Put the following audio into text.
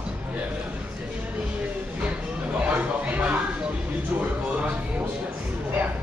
Ja. Vi to er jo både.